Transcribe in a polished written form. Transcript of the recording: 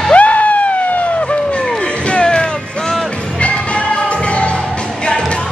Woo! Damn, son!